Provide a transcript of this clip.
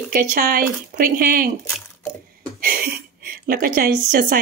กระชายพริกแห้ง แล้วก็จะใส่